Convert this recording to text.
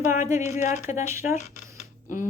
Vade veriyor arkadaşlar.